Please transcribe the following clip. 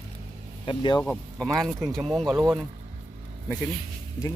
แป๊บเดียวก็ประมาณครึ่งชั่วโมงก็โลนึง ไม่ถึง